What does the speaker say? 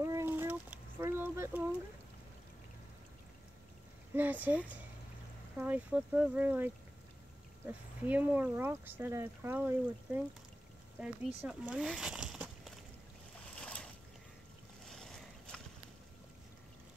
Real for a little bit longer. And that's it. Probably flip over like a few more rocks that I probably would think there'd be something under.